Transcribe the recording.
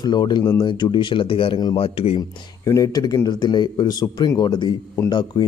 ലോർഡിൽ നിന്ന് ജുഡീഷ്യൽ അധികാരങ്ങൾ മാറ്റുകയും യുണൈറ്റഡ് കിങ്ഡത്തിലെ ഒരു സുപ്രീം കോടതി ഉണ്ടാക്കുകയും.